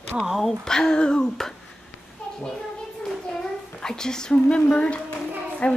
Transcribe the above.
Oh, poop. I just remembered I